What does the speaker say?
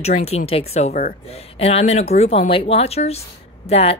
Drinking takes over. Yep. And I'm in a group on Weight Watchers that